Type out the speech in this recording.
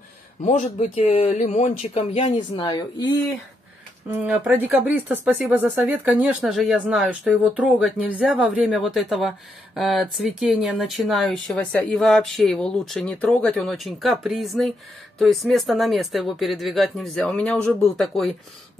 Может быть, лимончиком, я не знаю. И про декабриста спасибо за совет. Конечно же, я знаю, что его трогать нельзя во время вот этого цветения начинающегося. И вообще его лучше не трогать, он очень капризный. То есть с места на место его передвигать нельзя. У меня уже был такой